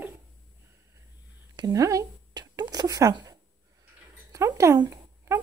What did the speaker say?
Good night. Don't fluff out. Calm down. Calm.